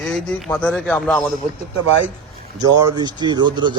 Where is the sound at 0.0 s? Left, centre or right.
Centre.